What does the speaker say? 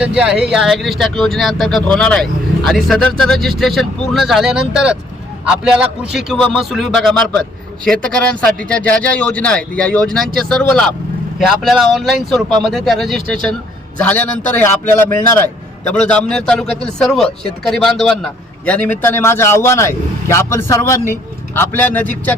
जे आहे या ॲग्रीस्टॅक योजनेअंतर्गत होणार आहे आणि सदरचं रजिस्ट्रेशन पूर्ण झाल्यानंतरच आपल्याला कृषी किंवा महसूल विभागामार्फत शेतकऱ्यांसाठीच्या ज्या ज्या योजना आहेत, या योजनांचे सर्व लाभ हे आपल्याला ऑनलाईन स्वरूपामध्ये त्या रजिस्ट्रेशन झाल्यानंतर हे आपल्याला मिळणार आहे. त्यामुळे जामनेर तालुक्यातील सर्व शेतकरी बांधवांना या निमित्ताने माझं आव्हान आहे की आपण सर्वांनी आपल्या नजीकच्या